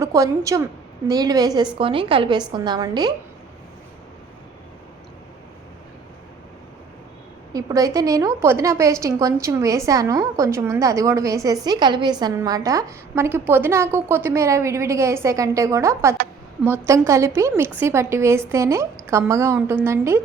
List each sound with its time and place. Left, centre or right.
0.0 s a woman's voice: centre
7.5 s a woman's voice: centre